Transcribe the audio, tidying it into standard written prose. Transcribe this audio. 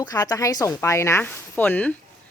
ลูกค้าจะให้ส่งไปนะ ฝน